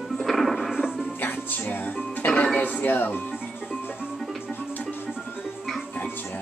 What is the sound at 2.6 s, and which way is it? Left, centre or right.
Speech, left.